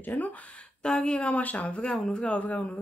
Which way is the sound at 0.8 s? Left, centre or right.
Centre.